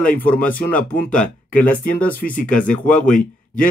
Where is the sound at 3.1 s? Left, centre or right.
Left.